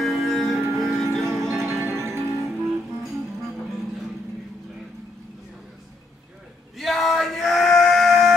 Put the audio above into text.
Я не.